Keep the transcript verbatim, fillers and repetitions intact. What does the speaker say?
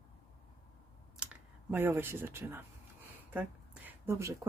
Majowe się zaczyna. Tak? Dobrze.